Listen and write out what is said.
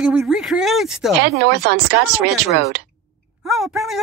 We'd recreate stuff. Head north on Scotts Ridge Road. Oh, apparently.